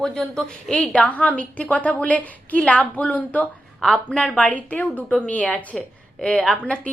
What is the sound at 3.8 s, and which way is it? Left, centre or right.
Speech, centre.